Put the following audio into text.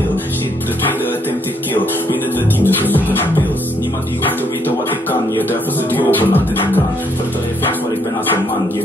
Shit, de tweede attempted kill. Winnen de team, dus we zoeken naar pills. Niemand die hoeft te weten wat ik kan. Je duivelse duo belandt in de kan. Vertel je fans waar ik ben als een man. Je